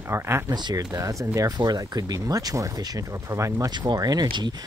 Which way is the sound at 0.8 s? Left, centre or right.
Right.